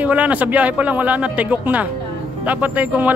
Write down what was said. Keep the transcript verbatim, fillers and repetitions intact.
Wala na, sa biyahe pa lang, wala na, tigok na. Dapat ay kung wala